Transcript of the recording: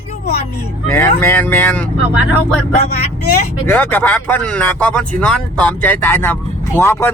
อยู่บ่นี่ แมนแมนแมน ประวัติของเพิ่น ประวัติเด้ เด้อกะพาเพิ่นนะก็เพิ่นสินอนตอมใจตายนะผัวเพิ่น